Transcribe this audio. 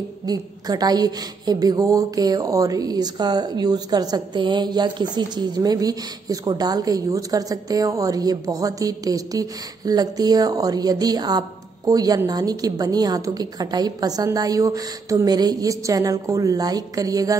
खटाई भिगो के और इसका यूज़ कर सकते हैं या किसी चीज़ में भी इसको डाल के यूज़ कर सकते हैं और ये बहुत ही टेस्टी लगती है। और यदि आपको या नानी की बनी हाथों की खटाई पसंद आई हो तो मेरे इस चैनल को लाइक करिएगा।